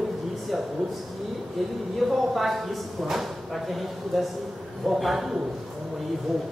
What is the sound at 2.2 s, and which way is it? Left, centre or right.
Speech, centre.